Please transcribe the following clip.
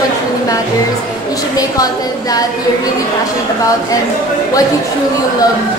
What truly matters. You should make content that you're really passionate about and what you truly love.